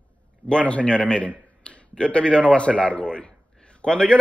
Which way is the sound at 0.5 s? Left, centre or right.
Left.